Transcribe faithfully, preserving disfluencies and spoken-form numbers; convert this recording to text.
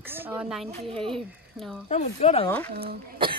অঁ, নাইণ্টি হেৰি অঁ। তই মোতকৈও ডাঙৰ।